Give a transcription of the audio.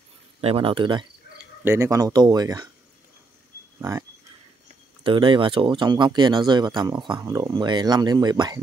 Đây bắt đầu từ đây đến cái con ô tô này kìa. Đấy. Từ đây vào chỗ trong góc kia nó rơi vào tầm khoảng độ 15 đến 17.